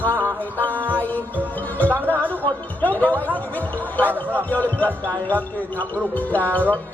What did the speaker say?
ฆ่าให้ตาย สั่งทหารทุกคนยก อย่าได้ไว้ชีวิตแม้แต่คนเดียวเลยเพื่อน ท่านใดครับที่ทำลูกกุญแจรถ